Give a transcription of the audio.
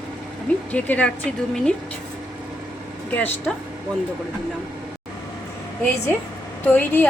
আমি ঢেকে রাখছি 2 মিনিট, গ্যাসটা বন্ধ করে দিলাম। এই যে তৈরি।